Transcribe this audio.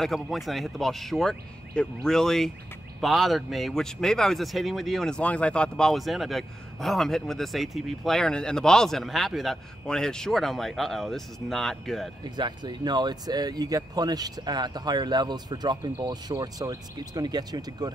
A couple points and I hit the ball short, it really bothered me, which maybe I was just hitting with you, and as long as I thought the ball was in, I'd be like, oh, I'm hitting with this ATP player and the ball's in, I'm happy with that. But when I hit short, I'm like, uh-oh, this is not good. Exactly. No, it's you get punished at the higher levels for dropping balls short, so it's going to get you into good